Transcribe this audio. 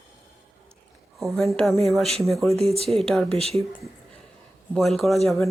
ওভেনটা আমি এবার সিমে করে দিয়েছি, এটা আর বেশি বয়েল করা যাবে না।